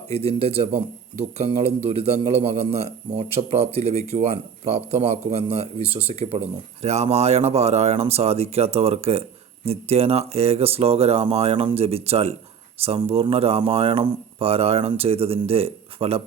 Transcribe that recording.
ഇതിന്റെ ജപം ദുഃഖങ്ങളും ദുരിതങ്ങളും അകന്ന് മോക്ഷപ്രാപ്തി ലഭിക്കുവാൻ പ്രാപ്തമാക്കുമെന്ന് വിശ്വസിക്കപ്പെടുന്നു. രാമായണ പാരായണം സാധിക്കാത്തവർക്ക് നിത്യേന ഏകശ്ലോക രാമായണം ജപിച്ചാൽ സമ്പൂർണ്ണ രാമായണം പാരായണം ചെയ്തതിന്റെ.